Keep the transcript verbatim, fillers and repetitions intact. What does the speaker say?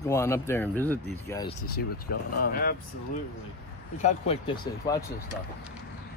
Go on up there and visit these guys to see what's going on. Absolutely. Look how quick this is. Watch this stuff.